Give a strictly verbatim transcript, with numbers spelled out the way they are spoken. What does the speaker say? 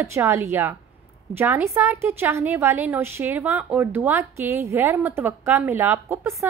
बचा लिया। जानिसार के चाहने वाले नौशेरवां और दुआ के गैर मुतवक्का मिलाप को पसंद।